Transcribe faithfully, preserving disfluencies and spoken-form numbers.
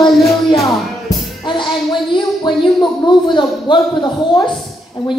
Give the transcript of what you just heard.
Hallelujah. And, and when you when you move with a work with a horse, and when